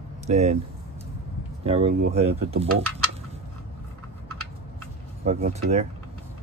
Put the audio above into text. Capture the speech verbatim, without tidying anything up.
Then now we're gonna go ahead and put the bolt back onto there.